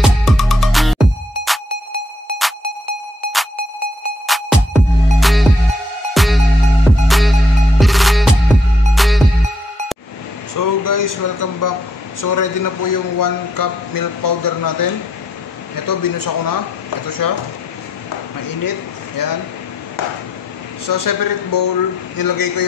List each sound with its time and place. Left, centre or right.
0.0 s music: centre
4.3 s music: centre
10.5 s a sound: left
15.7 s speech: left
18.6 s speech: left
20.8 s speech: left